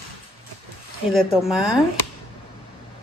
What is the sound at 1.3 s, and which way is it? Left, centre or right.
Speech, centre.